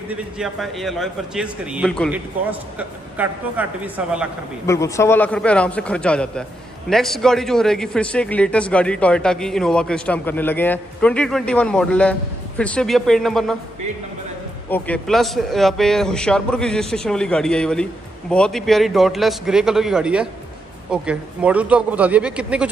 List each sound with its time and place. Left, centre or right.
0.1 s a man's voice: centre
4.6 s a man's voice: centre
14.7 s a man's voice: centre